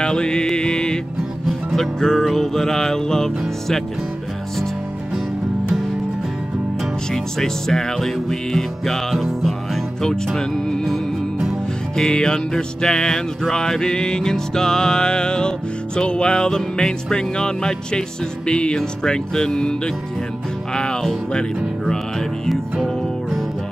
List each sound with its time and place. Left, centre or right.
0.0 s music: centre
7.3 s music: centre
10.0 s speech: centre
12.0 s music: centre
18.5 s speech: centre
19.0 s music: centre
20.7 s music: centre